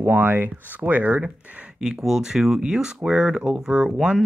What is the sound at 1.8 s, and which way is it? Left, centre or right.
Speech, centre.